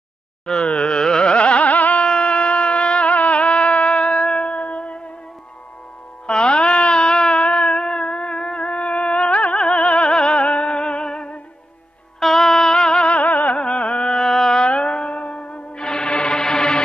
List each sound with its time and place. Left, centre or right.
0.5 s carnatic music: left
1.3 s carnatic music: left
1.6 s carnatic music: left
2.0 s music: left
3.1 s music: left
6.2 s music: left
12.2 s music: centre
13.2 s music: left
13.6 s carnatic music: left
14.0 s music: centre
14.6 s music: left
15.8 s music: left